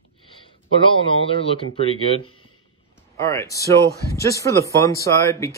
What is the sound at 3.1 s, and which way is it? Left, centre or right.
Speech, centre.